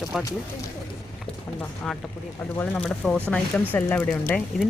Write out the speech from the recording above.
ചപ്പാത്തി ഉണ്ടോ, ആട്ടപ്പൊടി, അതുപോലെ നമ്മുടെ ഫ്രോസൺ ഐറ്റംസ് എല്ലാം ഇവിടെ ഉണ്ട്. ഇതിന്.